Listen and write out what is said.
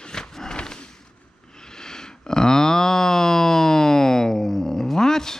Oh, what?